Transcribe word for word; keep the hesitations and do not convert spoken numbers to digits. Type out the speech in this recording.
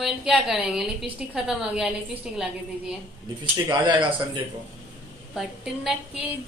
क्या करेंगे? लिपस्टिक खत्म हो गया, लिपस्टिक ला के दीजिए। लिपस्टिक आ जाएगा संडे को। पटना के।